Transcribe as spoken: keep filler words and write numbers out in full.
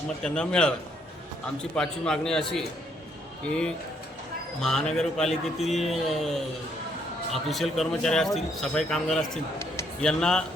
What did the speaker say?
त्यांना मिळाव्या. आमची पाचवी मागणी अशी की महानगरपालिकेतील ऑफिशियल कर्मचारी असतील, सफाई कामगार असतील, यांना.